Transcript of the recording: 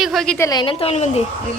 ಈಗ ಹೋಗಿದ್ದಲ್ಲ, ಏನಂತ ತಗೊಂಡ್ ಬಂದಿ?